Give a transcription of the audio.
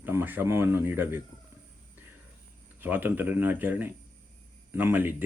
ತಮ್ಮ ಶ್ರಮವನ್ನು ನೀಡಬೇಕು. ಸ್ವಾತಂತ್ರ್ಯ ದಿನಾಚರಣೆ ನಮ್ಮಲ್ಲಿ.